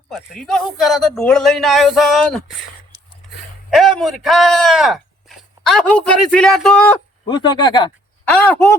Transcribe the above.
પથરી તો શું કરે? તો ડોળ લઈને આવ્યો છે ને. એ મૂર્ખા, આ શું કરી છે લ્યા તું? હું છે કાકા? આ શું?